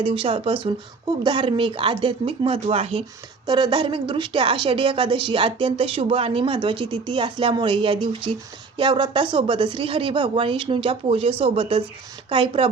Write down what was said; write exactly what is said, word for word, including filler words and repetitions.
दिवसापासून खूप धार्मिक आध्यात्मिक महत्त्व आहे. तर धार्मिकदृष्ट्या आषाढी एकादशी अत्यंत शुभ आणि महत्त्वाची तिथी असल्यामुळे या दिवशी या व्रतासोबतच श्रीहरी भगवान विष्णूंच्या पूजेसोबतच काही प्र.